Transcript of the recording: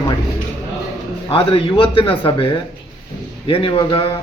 ಮಾಡಿದ್ದೀವಿ. ಆದರೆ ಇವತ್ತಿನ ಸಭೆ ಏನಿವಾಗ.